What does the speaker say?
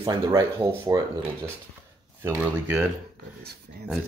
Find the right hole for it and it'll just feel really good. And